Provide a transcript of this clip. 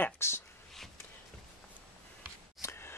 X.